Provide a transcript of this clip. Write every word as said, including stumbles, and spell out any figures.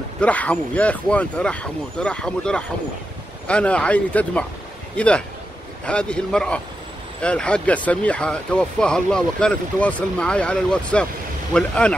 ترحموا يا إخوان، ترحموا ترحموا ترحموا، أنا عيني تدمع. إذا هذه المرأة الحاجة سميحة توفاها الله وكانت تتواصل معي على الواتساب، والآن.